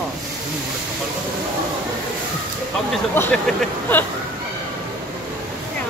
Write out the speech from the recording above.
눈은 원래 다 빨라. 까매졌네. 그냥.